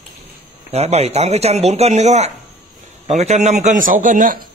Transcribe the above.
Đấy, 7 8 cái chăn 4 cân đấy các bạn. Còn cái chăn 5 cân 6 cân á.